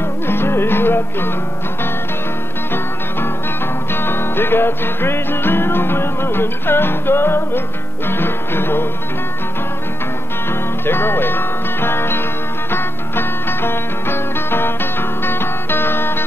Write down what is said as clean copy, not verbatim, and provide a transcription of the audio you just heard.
Tell you I can. They got some crazy little women, and I'm gonna take me one. Take her away.